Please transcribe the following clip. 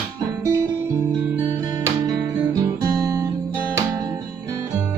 (no speech)